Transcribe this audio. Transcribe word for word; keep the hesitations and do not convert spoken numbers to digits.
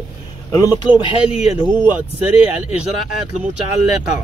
المطلوب حاليا هو تسريع الإجراءات المتعلقة.